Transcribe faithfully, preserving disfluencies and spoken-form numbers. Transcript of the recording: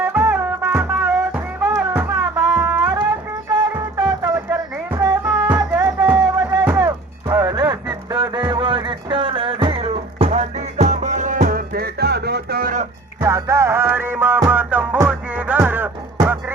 बाळू मामा ओ श्री बाळू मामा, आरती करीतो तव चरणी प्रेमा, जय देव जय देव. फल सिद्ध देव विठ्ठल धीरू, खांदी कांबळ फेटा धोतर, शाकाहारी मामा तंबूची घर. बकरी.